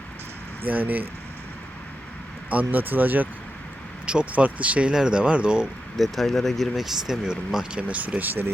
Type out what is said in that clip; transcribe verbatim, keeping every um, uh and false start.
Yani anlatılacak çok farklı şeyler de var da o detaylara girmek istemiyorum mahkeme süreçleri.